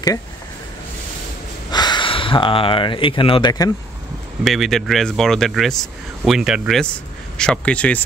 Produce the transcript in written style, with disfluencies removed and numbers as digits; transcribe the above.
আর এখানেও দেখেন বেবিদের ড্রেস, বড়দের dress, winter dress সব কিছুই।